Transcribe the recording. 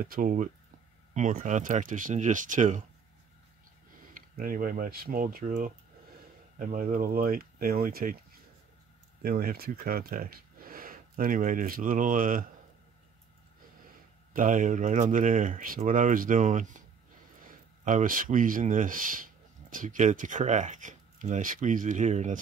Tool with more contactors than just two. But anyway, my small drill and my little light, they only have two contacts. Anyway, there's a little diode right under there. So what I was doing, I was squeezing this to get it to crack, and I squeezed it here, and that's